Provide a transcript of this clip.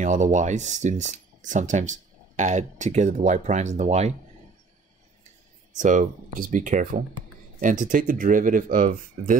All the y's. Students sometimes add together the y primes and the y. So just be careful. And to take the derivative of this